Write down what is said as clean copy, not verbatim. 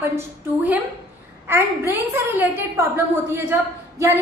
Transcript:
To him. And brain से related problem होती है जब, यानी।